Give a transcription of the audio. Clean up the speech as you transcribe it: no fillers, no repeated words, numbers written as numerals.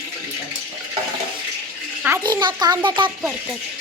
आधी ना कांदा टाक परत.